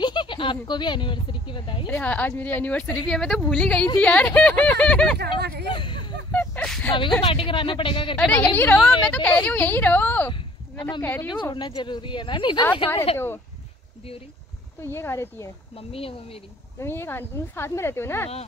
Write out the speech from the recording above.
आपको भी एनिवर्सरी की बधाई। अरे हाँ, आज मेरी एनिवर्सरी भी है, मैं तो भूल ही गई थी यार। भाभी को पार्टी कराना पड़ेगा करके। अरे यहीं रहो, मैं तो कह रही हूँ यहीं रहो, मैं तो कह रही हूँ। छोड़ना जरूरी है ना, नहीं तो आप कहाँ रहते हो? ब्यूरी। तो ये कहाँ रहती है? मम्मी है वो मेरी। मम्मी ये कहाँ, तुम साथ में रहते हो ना? हाँ।